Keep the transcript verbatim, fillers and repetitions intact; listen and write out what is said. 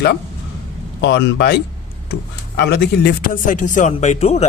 লিখলাম one by two. আমরা দেখি left hand side হচ্ছে one by two.